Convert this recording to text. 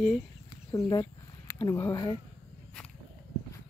ये सुंदर अनुभव है।